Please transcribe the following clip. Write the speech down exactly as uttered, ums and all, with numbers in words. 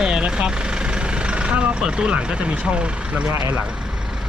อร์นะครับ ถ้าเราเปิดตู้หลังก็จะมีช่องน้ำยาแอร์หลัง